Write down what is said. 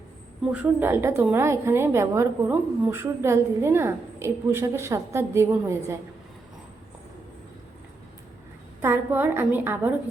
মুসুর ডালটা তোমরা এখানে ব্যবহার করো। মুসুর ডাল দিলে না এই পুঁই শাকের স্বাদটা দ্বিগুণ হয়ে যায়। তারপর আমি আবারও।